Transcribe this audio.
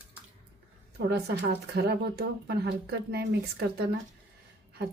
थोडासा हात खराब होतो, पण हरकत नाही, मिक्स करताना. हात.